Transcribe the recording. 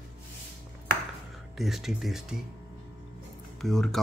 Tasty tasty pure.